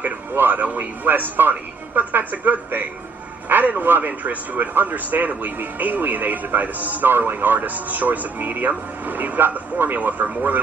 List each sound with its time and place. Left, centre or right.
0.0 s a man's voice: right